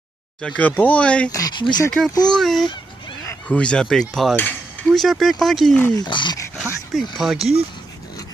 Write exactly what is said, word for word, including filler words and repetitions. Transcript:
A good boy. Who's a good boy? Who's a big pug? Who's a big puggy? Hi, big puggy.